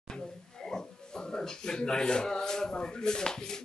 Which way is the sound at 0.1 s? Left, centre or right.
Centre.